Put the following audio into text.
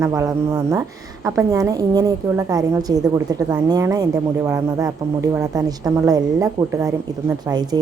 വളർന്നതെന്ന്. അപ്പം ഞാൻ ഇങ്ങനെയൊക്കെയുള്ള കാര്യങ്ങൾ ചെയ്ത് കൊടുത്തിട്ട് തന്നെയാണ് എന്റെ മുടി വളർന്നത്. അപ്പം മുടി വളർത്താൻ ഇഷ്ടമുള്ള എല്ലാ കൂട്ടുകാരും ഇതൊന്ന് ട്രൈ ചെയ്ത്.